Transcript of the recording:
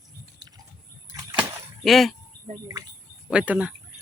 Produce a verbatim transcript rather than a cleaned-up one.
এ ওই তো না।